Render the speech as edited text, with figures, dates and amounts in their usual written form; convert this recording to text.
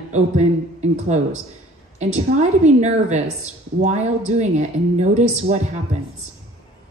Open and close. And try to be nervous while doing it and notice what happens.